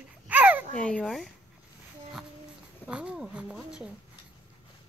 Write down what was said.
Yeah, you are? Oh, I'm watching.